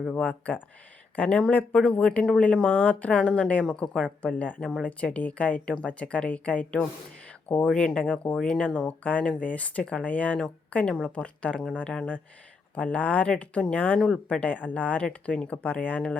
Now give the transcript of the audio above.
ഒഴിവാക്കുക. കാരണം നമ്മളെപ്പോഴും വീട്ടിന്റെ ഉള്ളിൽ മാത്രമാണെന്നുണ്ടെങ്കിൽ നമുക്ക് കുഴപ്പമില്ല. നമ്മൾ ചെടിക്കായിട്ടും പച്ചക്കറിക്കായിട്ടും കോഴി ഉണ്ടെങ്കിൽ കോഴീനെ നോക്കാനും വേസ്റ്റ് കളയാനൊക്കെ നമ്മൾ പുറത്തിറങ്ങണവരാണ്. അപ്പോൾ എല്ലാവരുടെ അടുത്തും, ഞാനുൾപ്പെടെ എല്ലാവരുടെ അടുത്തും എനിക്ക് പറയാനുള്ളത്.